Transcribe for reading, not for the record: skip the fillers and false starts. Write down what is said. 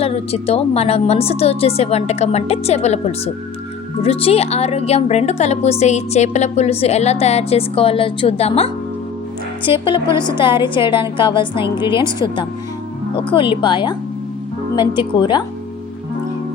రుచితో మన మనసుతో చేసే వంటకం అంటే చేపల పులుసు. రుచి, ఆరోగ్యం రెండు కలపూసే ఈ చేపల పులుసు ఎలా తయారు చేసుకోవాలో చూద్దామా? చేపల పులుసు తయారు చేయడానికి కావాల్సిన ఇంగ్రీడియంట్స్ చూద్దాం. ఒక ఉల్లిపాయ, మెంతి కూర.